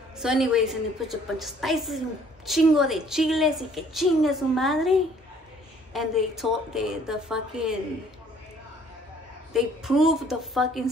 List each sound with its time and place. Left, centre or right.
0.2 s a woman's voice: centre
9.5 s a woman's voice: centre